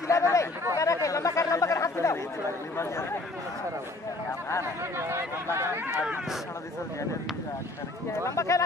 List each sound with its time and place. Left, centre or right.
0.1 s speech: left
4.3 s speech: left
4.9 s a sound: right
8.2 s speech: left